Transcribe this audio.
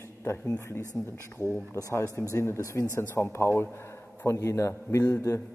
Dahinfließenden Strom. Das heißt im Sinne des Vinzenz von Paul von jener Milde,